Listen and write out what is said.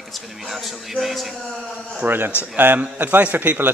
It's going to be absolutely amazing. Brilliant. Advice for people.